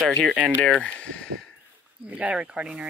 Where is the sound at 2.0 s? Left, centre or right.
Right.